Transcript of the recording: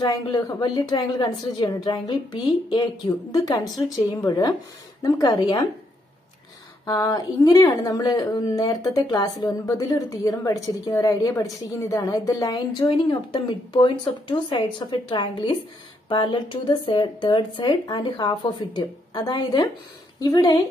വലിയ triangle consider ചെയ്യണം, triangle PAQ. ഇത് കൺസിഡർ ചെയ്യുമ്പോൾ നമുക്കറിയാം, ഇങ്ങനെയാണ് നമ്മൾ നേരത്തെ ക്ലാസ്സിൽ 9-ൽ ഒരു തിയറം പഠിച്ചിരിക്കുന്ന, ഒരു ഐഡിയ പഠിച്ചിരിക്കുന്ന ഇതാണ്. The line joining of the mid points of two sides of a triangle is parallel to the third side and half of it. അതായത് ഇവിടെ